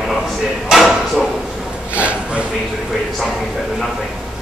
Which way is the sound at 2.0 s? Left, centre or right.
Right.